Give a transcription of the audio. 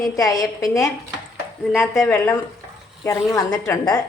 മിനിറ്റായ പിന്നെ ഇതിനകത്തെ വെള്ളം ഇറങ്ങി വന്നിട്ടുണ്ട്.